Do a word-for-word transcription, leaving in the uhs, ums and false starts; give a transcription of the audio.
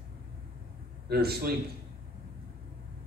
They're asleep.